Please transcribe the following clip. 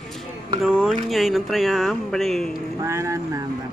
Doña, y no trae hambre. Para nada.